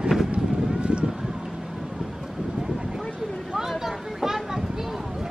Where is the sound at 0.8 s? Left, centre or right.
Right.